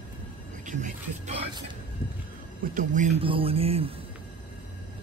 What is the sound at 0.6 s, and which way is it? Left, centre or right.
Music, right.